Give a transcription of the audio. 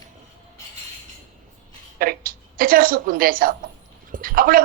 Correct. त्याच्यावर सोपून द्यायचं आपण. आपल्या.